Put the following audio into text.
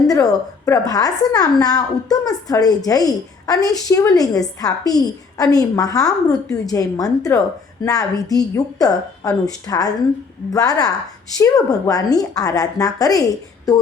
ચંદ્ર પ્રભાસ નામના ઉત્તમ સ્થળે જઈ અને શિવલિંગ સ્થાપી અને મહામૃત્યુંજય મંત્રના વિધિયુક્ત અનુષ્ઠાન દ્વારા શિવ ભગવાનની આરાધના કરે તો.